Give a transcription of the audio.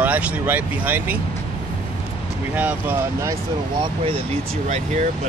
Are actually right behind me. We have a nice little walkway that leads you right here, but